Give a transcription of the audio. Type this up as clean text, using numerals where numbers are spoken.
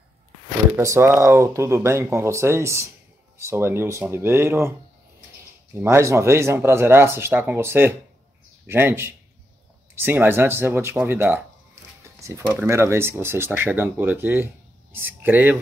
Oi pessoal, tudo bem com vocês? Sou Enilson Ribeiro e mais uma vez é um prazeraço estar com você. Gente, sim, mas antes eu vou te convidar. Se for a primeira vez que você está chegando por aqui, inscreva.